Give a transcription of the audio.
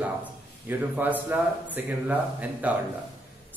Laws. Newton first law, second law and third law.